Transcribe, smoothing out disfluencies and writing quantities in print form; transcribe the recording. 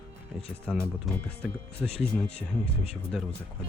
Wiecie, stanę, bo tu mogę z tego ześliznąć się, nie chcę mi się woderów zakładać.